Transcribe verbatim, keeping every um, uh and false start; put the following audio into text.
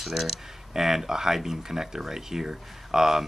There, and a high beam connector right here. Um,